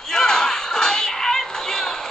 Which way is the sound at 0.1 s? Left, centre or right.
Left.